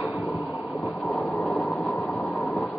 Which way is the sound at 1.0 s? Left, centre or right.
Centre.